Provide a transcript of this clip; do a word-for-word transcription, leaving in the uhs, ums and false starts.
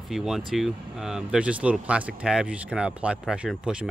If you want to. Um, there's just little plastic tabs. You just kinda apply pressure and push them.